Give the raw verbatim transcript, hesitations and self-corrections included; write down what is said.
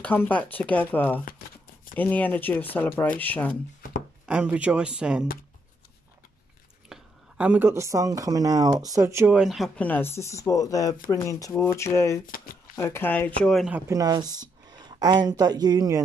Come back together in the energy of celebration and rejoicing. And we've got the sun coming out. So joy and happiness. This is what they're bringing towards you. Okay, joy and happiness and that union.